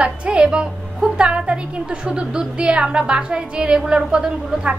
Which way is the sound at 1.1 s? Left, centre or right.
Centre.